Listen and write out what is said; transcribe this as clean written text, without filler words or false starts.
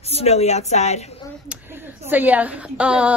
Snowy outside. So yeah.